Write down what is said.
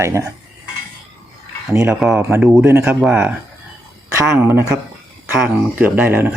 นะ อันนี้เราก็มาดูด้วยนะครับว่า ข้างมันนะครับ ข้างมันเกือบได้แล้วนะครับ